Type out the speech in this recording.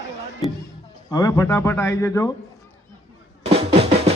હવે ફટાફટ આવી જજો.